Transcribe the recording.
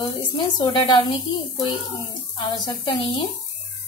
इसमें सोडा डालने की कोई आवश्यकता नहीं है।